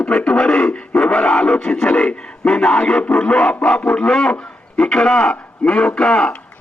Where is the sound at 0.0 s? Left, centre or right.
Centre.